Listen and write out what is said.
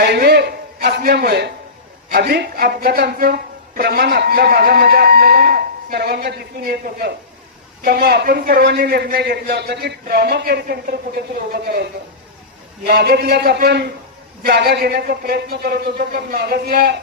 Highway असल्यामुळे अधिक अपघातांचं प्रमाण आपल्या भागामध्ये आपल्याला सर्वांना दिसून येत होतं. त्यामुळे आपण सर्वांनी निर्णय घेतला होता की trauma care centre कुठेतरी उभं करायचं. नागदलाच आपण जागा घेण्याचा प्रयत्न करत होतो, पण नागदला.